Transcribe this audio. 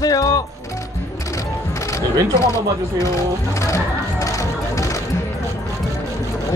네, 왼쪽 한번 봐주세요.